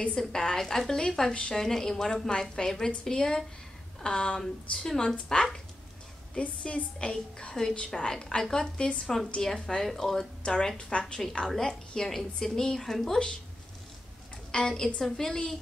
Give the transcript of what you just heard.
Recent bag. I believe I've shown it in one of my favorites video 2 months back. This is a Coach bag. I got this from DFO, or Direct Factory Outlet, here in Sydney, Homebush. And it's a really